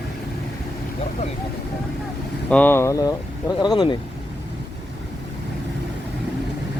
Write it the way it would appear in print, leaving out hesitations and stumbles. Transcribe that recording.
ആ, അല്ല, ഇറക്കം തന്നെ.